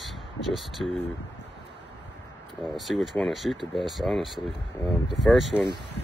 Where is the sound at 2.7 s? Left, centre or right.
Centre.